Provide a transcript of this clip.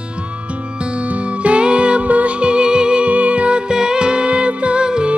Te puhi o te tangi.